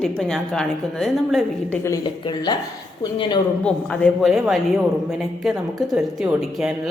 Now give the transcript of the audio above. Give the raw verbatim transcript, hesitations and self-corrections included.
ഇപ്പം ഞാൻ കാണിക്കുന്നത് നമ്മളെ വീടുകളിലൊക്കെയുള്ള കുഞ്ഞനുറുമ്പും അതേപോലെ വലിയ ഉറുമ്പിനൊക്കെ നമുക്ക് തുരത്തി ഓടിക്കാനുള്ള.